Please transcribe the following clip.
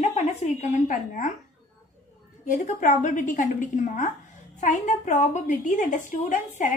என்ன பண்ண சொல்லியிருக்காங்கன்னு பாருங்க. எதுக்கு probability கண்டுபிடிக்கணுமா? Find the probability that the student select.